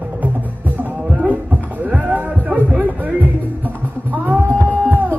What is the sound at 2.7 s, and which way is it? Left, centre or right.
Music, right.